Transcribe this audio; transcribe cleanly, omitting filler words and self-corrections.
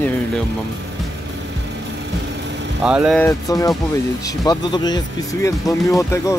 Nie wiem, ile ją mam. Ale co miał powiedzieć? Bardzo dobrze się spisuje, pomimo tego,